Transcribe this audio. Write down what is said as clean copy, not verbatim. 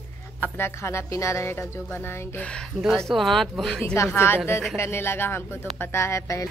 अपना खाना पीना रहेगा जो बनाएंगे। दोस्तों हाथ बहुत दीदी का हाथ दर्द करने लगा, हमको तो पता है पहले।